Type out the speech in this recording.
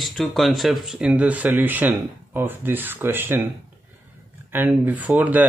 These two concepts in the solution of this question, and before that.